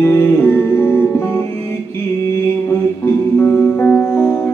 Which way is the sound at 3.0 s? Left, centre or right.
Left.